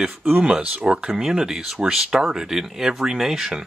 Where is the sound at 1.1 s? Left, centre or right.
Centre.